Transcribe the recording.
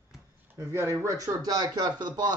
We've got a retro die cut for the Boston.